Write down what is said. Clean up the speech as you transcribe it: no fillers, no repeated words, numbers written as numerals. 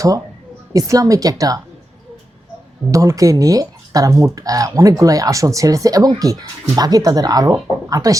Islamic একটা দলকে নিয়ে তারা মোট অনেকগুলাই আসন ছেড়েছে এবং কি বাকি তাদের আরও 28।